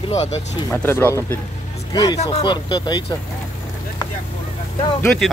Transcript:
Luat, dar ce? Mai trebuie luat un pic. Zgârii s-o fără tot aici. Du-te.